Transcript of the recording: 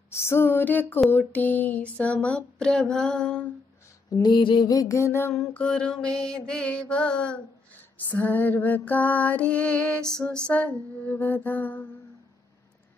सूर्यकोटि समप्रभा निर्विघ्नं कुरु मे देव सर्वकार्येषु सर्वदा।